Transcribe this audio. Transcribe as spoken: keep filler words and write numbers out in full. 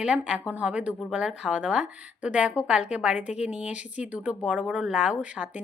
নিলাম, এখন হবে দুপুরবেলার খাওয়া দাওয়া। তো দেখো কালকে বাড়ি থেকে নিয়ে এসেছি দুটো বড় বড় লাউ, সাথে।